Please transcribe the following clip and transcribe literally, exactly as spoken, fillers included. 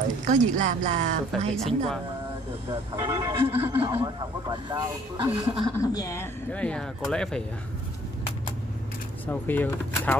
Có việc làm là may Tôi phải vệ sinh lắm rồi. Qua. Được thử không có bệnh đâu. Dạ. Cái này có lẽ phải sau khi tháo.